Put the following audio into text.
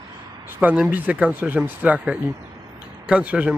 Z panem wicekanclerzem Strache i kanclerzem